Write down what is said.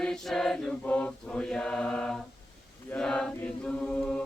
Кличе любов твоя, я піду.